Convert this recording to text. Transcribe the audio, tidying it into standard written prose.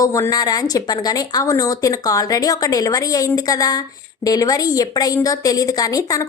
ఉన్నారా అని చెప్పాను. కానీ అవును, తినకు ఆల్రెడీ ఒక డెలివరీ అయింది కదా, డెలివరీ ఎప్పుడైందో తెలియదు కానీ తనకు